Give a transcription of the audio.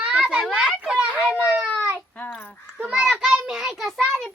माझा नाटकुळा hi my. हा. तुम्हाला काय मी आहे का सारे?